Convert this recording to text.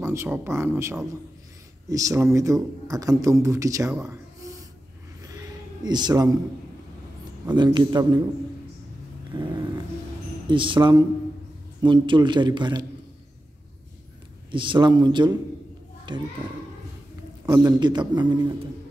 Sopan, Masya Allah. Islam itu akan tumbuh di Jawa. Islam, wonten kitab niku, Islam muncul dari barat. Islam muncul dari barat. Wonten kitab namanya ngoten.